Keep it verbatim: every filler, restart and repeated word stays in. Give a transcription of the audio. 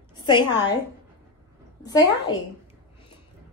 Say hi. Say hi.